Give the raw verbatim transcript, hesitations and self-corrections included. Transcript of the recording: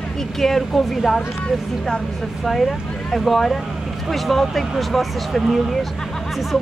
E quero convidar-vos para visitarmos a feira agora e que depois voltem com as vossas famílias, se são.